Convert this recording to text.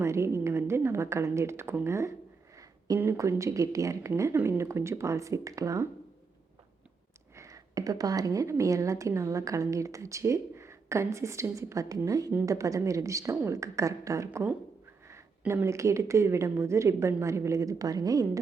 மாதிரி நீங்கள் வந்து நல்லா கலந்து எடுத்துக்கோங்க. இன்னும் கொஞ்சம் கெட்டியாக இருக்குங்க, நம்ம இன்னும் கொஞ்சம் பால் சேர்த்துக்கலாம். இப்போ பாருங்கள், நம்ம எல்லாத்தையும் நல்லா கலந்து எடுத்தாச்சு. கன்சிஸ்டன்சி பார்த்திங்கன்னா இந்த பதம் இருந்துச்சுன்னா உங்களுக்கு கரெக்டாக இருக்கும். நம்மளுக்கு எடுத்து விடும்போது ரிப்பன் மாதிரி விழுகுது பாருங்கள். இந்த